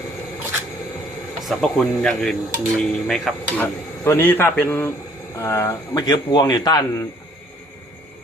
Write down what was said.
สรรพคุณอย่างอื่นมีไหมครับที่ ตัวนี้ถ้าเป็น มะเขือพวงเนี่ยต้าน